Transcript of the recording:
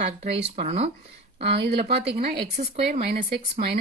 Factorise பண்ணணும். இதில் பார்த்தீங்கன்னா x square minus x minus.